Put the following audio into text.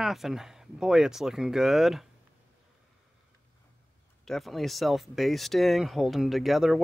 And boy, it's looking good. Definitely self-basting, holding together